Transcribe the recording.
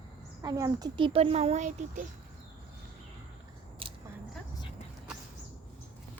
आणि आमची ती पण माऊ आहे तिथे.